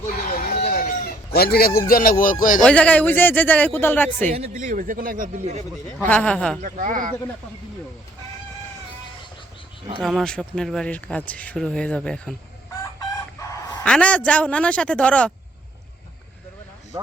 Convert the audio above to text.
কোন থেকে খুব জন লাগবো? ওই জায়গায়, ওই যে যে জায়গায় কোদাল রাখছে। হ্যাঁ হ্যাঁ হ্যাঁ। তো আমার স্বপ্নের বাড়ির কাজ শুরু হয়ে যাবে এখন। আনা যাও, নানার সাথে ধরো।